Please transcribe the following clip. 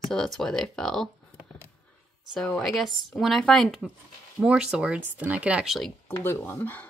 So that's why they fell. So I guess when I find more swords, then I can actually glue them.